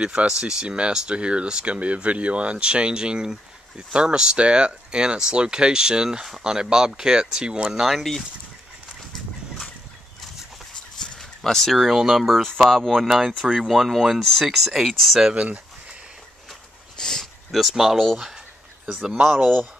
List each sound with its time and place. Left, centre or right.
0.0 s speech: right
7.8 s speech: centre
11.0 s speech: centre
15.3 s a sound: right
16.9 s dog: centre
17.5 s speech: centre
19.0 s speech: centre